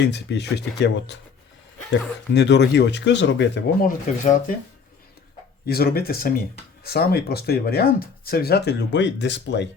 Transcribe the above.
Принципі, щось таке, от, як недорогі очки зробити, ви можете взяти і зробити самі. Самий простий варіант — це взяти будь-який дисплей.